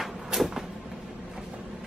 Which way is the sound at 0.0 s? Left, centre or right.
Centre.